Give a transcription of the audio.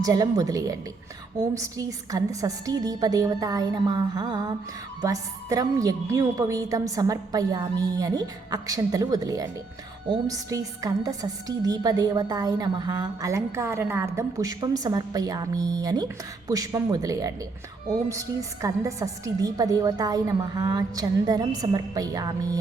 జలం వదిలేయండి. ఓం శ్రీ స్కంద షష్ఠీ దీపదేవతాయ నమః వస్త్రం యజ్ఞోపవీతం సమర్పయామి అని అక్షంతలు వదిలేయండి. ఓం శ్రీ స్కంద షష్ఠీ దీపదేవతాయ నమః అలంకరణార్థం పుష్పం సమర్పయామి అని పుష్పం వదిలేయండి. ఓం శ్రీ స్కంద షష్ఠీ దీపదేవతాయ నమః చందనం సమర్పయామి.